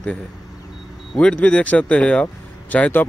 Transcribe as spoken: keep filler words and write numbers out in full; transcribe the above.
हैं। विड्थ भी देख सकते हैं आप, चाहे तो आप।